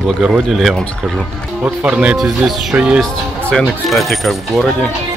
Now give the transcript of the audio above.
Облагородили, я вам скажу. Вот Фарнети здесь еще есть. Цены, кстати, как в городе.